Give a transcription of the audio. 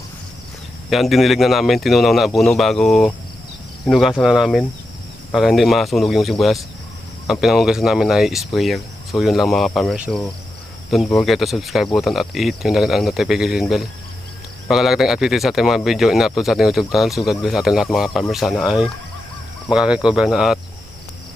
Yan, dinilig na namin, tinunaw na abono bago hinugasan na namin para hindi masunog yung sibuyas. Ang pinanghugasan namin ay sprayer. So yun lang mga farmer. So don't forget to subscribe button at i-hit nyo na rin ang notification bell para lagi tayong updated sa ating mga video ina-upload sa ating YouTube channel. So God bless sa ating lahat mga farmers. Sana ay makaka-recover na at